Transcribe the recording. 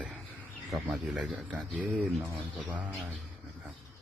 กลับมาทีไรก็อากาศเย็นนอนสบายนะครับ